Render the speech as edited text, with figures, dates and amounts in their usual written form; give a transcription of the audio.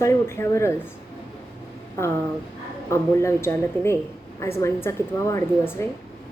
सकाळी उठल्यावरच अमोलला विचारलं तिने, आज माईंचा कितवा वाढदिवस रे?